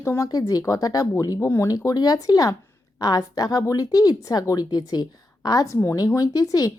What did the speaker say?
তোমাকে যে কথাটা বলিব মনে করিয়াছিলাম, আজ তাহা বলিতে ইচ্ছা করিতেছে। আজ মনে হইতেছে।